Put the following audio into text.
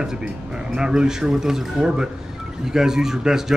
it to be. I'm not really sure what those are for, but you guys use your best judgment.